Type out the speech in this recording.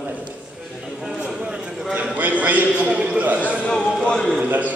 Ви як доповідач.